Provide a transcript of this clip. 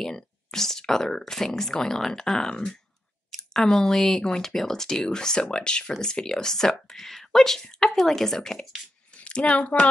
And just other things going on. I'm only going to be able to do so much for this video, so, which I feel like is okay. You know, we're all